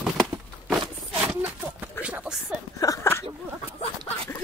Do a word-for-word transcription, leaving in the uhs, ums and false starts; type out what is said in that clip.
Na to, už na to jsem.